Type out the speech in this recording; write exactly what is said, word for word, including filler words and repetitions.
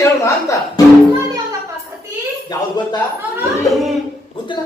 ಹೇಳೋಣ ಅಂತ. ಯಾವ್ದಪ್ಪ ಕತಿ? ಯಾವ್ದು ಗೊತ್ತಾ? ಗೊತ್ತಿಲ್ಲ.